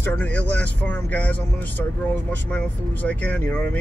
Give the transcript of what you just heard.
Starting an ill-ass farm, guys. I'm gonna start growing as much of my own food as I can. You know what I mean?